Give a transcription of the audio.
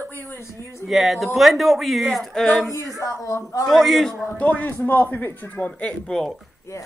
We was using. Yeah, the blender what we used. Yeah, don't use that one. Don't use the Morphy Richards one. It broke. Yeah.